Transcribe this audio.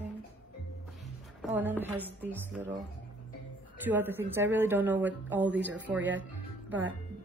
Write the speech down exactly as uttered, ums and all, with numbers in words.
Oh, and then it has these little two other things. I really don't know what all these are for yet, but.